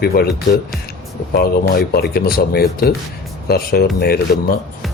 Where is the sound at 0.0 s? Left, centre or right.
Left.